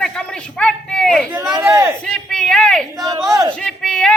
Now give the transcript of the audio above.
Communist party, CPI, CPI.